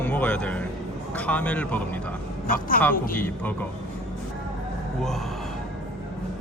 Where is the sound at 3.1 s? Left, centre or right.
Centre.